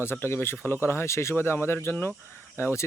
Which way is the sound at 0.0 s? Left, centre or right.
Left.